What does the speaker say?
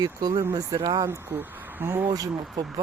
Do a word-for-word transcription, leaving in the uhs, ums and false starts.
І коли ми зранку можемо побачити.